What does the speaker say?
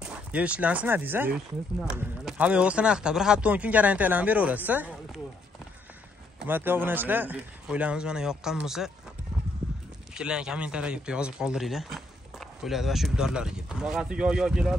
Yeyishlarni sinadingiz, a? Yeyishni sinadim. Hamma yo'g'i sinoqda. Bir hafta 10 kun garantiyalarni beraverasiz, a? Hurmatli obunachilar, qo'ylarimiz mana yoqqan bo'lsa, fikrlarni kommentariyaga bitta yozib qoldiringlar. Qo'ylarni va shu udorlariga. Bunaqasi yo keladi.